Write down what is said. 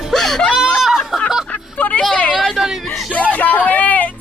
What is it? I don't even show it. Show it.